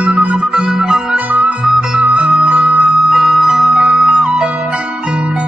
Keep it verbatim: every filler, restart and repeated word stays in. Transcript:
(no speech)